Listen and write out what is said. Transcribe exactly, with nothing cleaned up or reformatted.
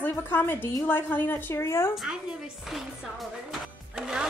Leave a comment. Do you like Honey Nut Cheerios? I've never seen solid.